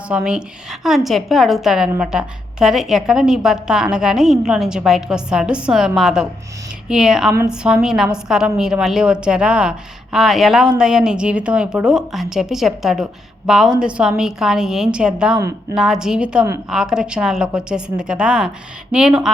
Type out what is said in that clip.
స్వామి అని చెప్పి అడుగుతాడనమాట. సరే ఎక్కడ నీ భర్త అనగానే ఇంట్లో నుంచి బయటకు వస్తాడు మాధవ్. ఏ అమ్మ స్వామి నమస్కారం, మీరు మళ్ళీ వచ్చారా, ఎలా ఉందయ్యా నీ జీవితం ఇప్పుడు అని చెప్పి చెప్తాడు. బాగుంది స్వామి, కానీ ఏం చేద్దాం, నా జీవితం ఆఖరి క్షణాల్లోకి వచ్చేసింది కదా, నేను.